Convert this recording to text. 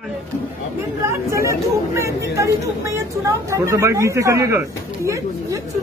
दिन रात चले धूप में, इतनी कड़ी धूप में ये चुनाव थोड़ा सा बाइक नीचे करिएगा। ये।